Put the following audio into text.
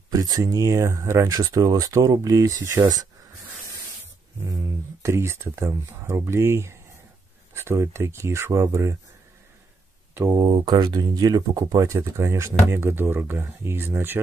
При цене раньше стоило 100 рублей, сейчас 300 там рублей стоят такие швабры, то каждую неделю покупать это, конечно, мега дорого. И изначально.